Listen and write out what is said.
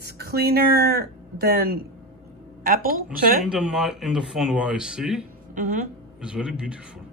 It's cleaner than Apple. In the phone what I see, it's very beautiful.